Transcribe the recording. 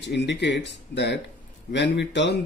Which indicates that when we turn